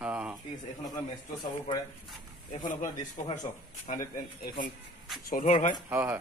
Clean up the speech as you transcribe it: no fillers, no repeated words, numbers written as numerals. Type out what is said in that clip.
ঠিক আছে, এইখন আপোনাৰ মেষ্ট্ৰ চাব পাৰে। এইখন আপোনাৰ ডিস্কভাৰ চাওক, 110, এইখন 14ৰ হয়। হয়।